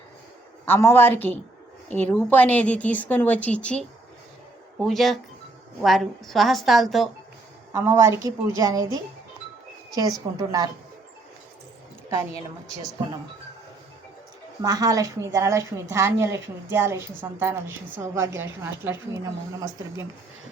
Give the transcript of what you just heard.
అమ్మవారికి ఈ రూపు అనేది తీసుకొని వచ్చి ఇచ్చి పూజ వారు స్వహస్తాలతో అమ్మవారికి పూజ అనేది చేసుకుంటున్నారు. కానీ చేసుకున్నాము. మహాలక్ష్మి, ధనలక్ష్మి, ధాన్యలక్ష్మి, విద్యాలక్ష్మి, సంతానలక్ష్మి, సౌభాగ్యలక్ష్మి, అష్టలక్ష్మి నమో నమస్తుభ్యం.